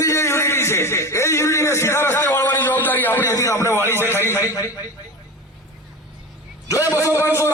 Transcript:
જે યુનિટી છે, એ યુનિટીને સીધા રસ્તે વાળવાની જવાબદારી આપણી હતી, આપણે વાળી છે ખરી? જો એ 200 500.